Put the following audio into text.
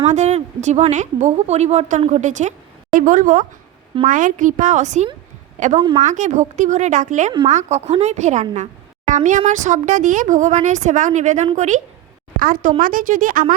আমাদের জীবনে বহু পরিবর্তন ঘটেছে। তাই বলবো, মায়ের কৃপা অসীম এবং মাকে ভক্তি ভরে ডাকলে মা কখনোই ফেরান না। আমি আমার সবটা দিয়ে ভগবানের সেবা নিবেদন করি। আর তোমাদের যদি আমার